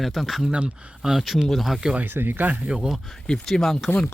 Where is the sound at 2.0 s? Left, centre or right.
Right.